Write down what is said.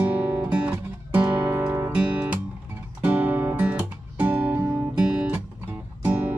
(no speech)